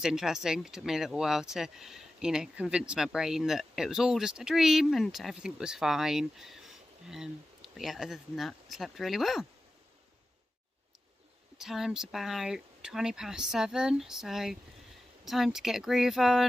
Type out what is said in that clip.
Interesting. It took me a little while to, you know, convince my brain that it was all just a dream and everything was fine. But yeah, other than that, slept really well. Time's about 20 past 7, so time to get a groove on.